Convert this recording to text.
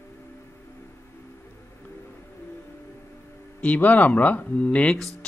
এবার আমরা নেক্সট।